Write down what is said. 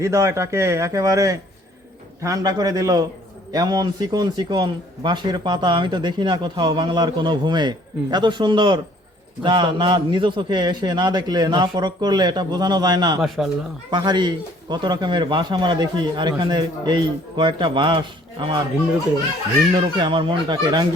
হৃদয়টাকে একেবারে ঠান্ডা করে দিল। এমন চিকন চিকন বাঁশের পাতা আমি তো দেখি না কোথাও বাংলার কোনো ভূমে। এত সুন্দর, যা না নিজ চোখে এসে না দেখলে, না পরখ করলে এটা বোঝানো যায় না। মাশাআল্লাহ। পাহাড়ি কত রকমের বাঁশ আমরা দেখি, আর এখানের এই কয়েকটা বাঁশ আমার ভিন্ন রূপে ভিন্ন রূপে আমার মনটাকে রাঙিয়ে।